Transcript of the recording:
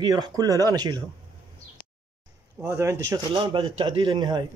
راح كلها الآن أشيلها. وهذا عندي ال shutter الآن بعد التعديل النهائي.